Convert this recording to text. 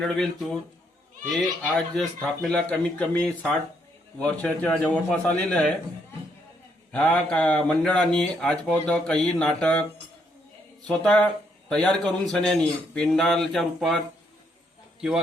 वेलतूर हे आज स्थापनेला कमीत कमी 60 वर्षाच्या जवळपास आलेलं आहे. ह्या मंडळांनी आजपर्यंत काही नाटक स्वतः तयार करून सन्यानी पेंडालच्या रूपात किंवा.